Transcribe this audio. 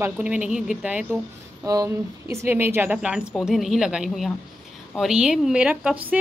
Balcony में नहीं गिरता है, तो इसलिए मैं ज़्यादा प्लांट्स पौधे नहीं लगाई हूँ यहाँ। और ये मेरा कब से।